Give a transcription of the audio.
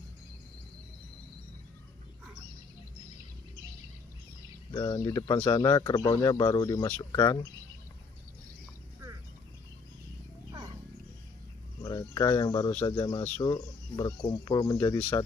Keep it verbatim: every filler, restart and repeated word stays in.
Dan di depan sana kerbaunya baru dimasukkan. Mereka yang baru saja masuk berkumpul menjadi satu.